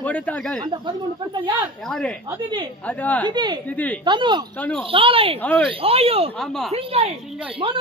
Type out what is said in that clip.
கொடுத்தார்கள். அந்த 13 பெண்கள் யார்? யாரு? அதிதி, திதி, திதி, தனு, தனு, தாலை, ஆயு, ஆமா, சிங்கை, சிங்கை, மனு.